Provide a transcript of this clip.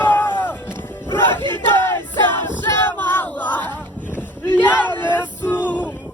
Прокидайся вже, мала, я несу.